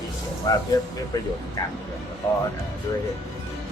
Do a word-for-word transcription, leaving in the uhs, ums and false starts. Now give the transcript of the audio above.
เขียนว่าเพื่อเพื่อประโยชน์ทางการเมืองแล้วก็เอ่อด้วย